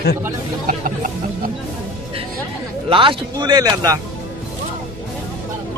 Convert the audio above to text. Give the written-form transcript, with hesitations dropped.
Last పూలేలే Anna.